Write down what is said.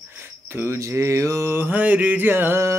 तुझे ओ हर।